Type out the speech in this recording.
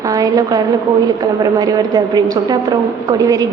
Yellow கலரில் கோயிலுக்கு கிளம்புற மாதிரி வருது அப்படின்னு சொல்லிட்டு. அப்புறம் கொடிவேரி.